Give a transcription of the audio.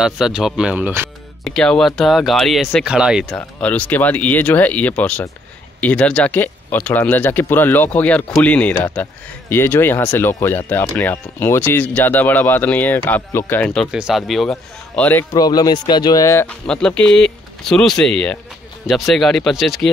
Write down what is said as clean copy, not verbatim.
साथ साथ झोंप में हम लोग। क्या हुआ था, गाड़ी ऐसे खड़ा ही था और उसके बाद ये जो है ये पोर्शन इधर जाके और थोड़ा अंदर जाके पूरा लॉक हो गया और खुल ही नहीं रहा था। ये जो है यहाँ से लॉक हो जाता है अपने आप। वो चीज़ ज़्यादा बड़ा बात नहीं है, आप लोग का एंटॉर्क के साथ भी होगा। और एक प्रॉब्लम इसका जो है, मतलब कि शुरू से ही है, जब से गाड़ी परचेज की।